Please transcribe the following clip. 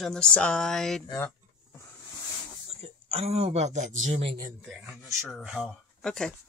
On the side. Yeah. I don't know about that zooming in thing. I'm not sure how. Okay.